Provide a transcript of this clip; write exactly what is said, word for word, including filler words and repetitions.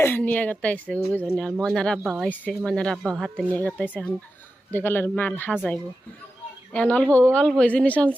নিয়ে গেতাইছে ওই জন্য। আর ময়নার আব্বাও আইছে, ময়নার আব্বাও হাতে নিয়ে গেতাইছে। এখন দুকালের মাল হাজাইব। এখন অল্প অল্প জিনিস।